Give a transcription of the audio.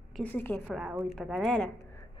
O que você quer falar oi pra galera?